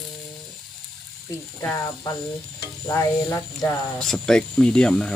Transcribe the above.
ปีกาบรรลัยลัดดา สเต็กมีเดียมนะครับ